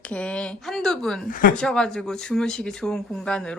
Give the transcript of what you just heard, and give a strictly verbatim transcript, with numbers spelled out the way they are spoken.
이렇게 한두 분 오셔가지고 주무시기 좋은 공간으로.